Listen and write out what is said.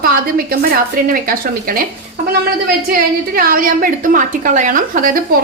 അപ്പോൾ ആദ്യം വെക്കുമ്പോൾ രാത്രി തന്നെ വെക്കാൻ ശ്രമിക്കണേ. അപ്പോൾ നമ്മളിത് വെച്ച് കഴിഞ്ഞിട്ട് രാവിലെ ആകുമ്പോൾ എടുത്ത് മാറ്റിക്കളയണം. അതായത്